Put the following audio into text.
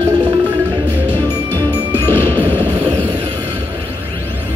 (no speech)